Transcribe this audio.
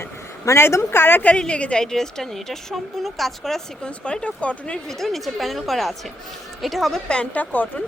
মানে একদম কারাকারি লেগে যায় ড্রেসটা নিয়ে। এটা সম্পূর্ণ কাজ করা, সিকোয়েন্স করা। এটা কটনের ভিতর, নিচে প্যানেল করা আছে। এটা হবে প্যান্টটা কটন।